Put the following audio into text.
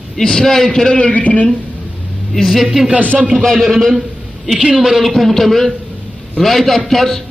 İsrail terör örgütünün İzzettin Kassam Tugayları'nın 2 numaralı komutanı Raid Attar.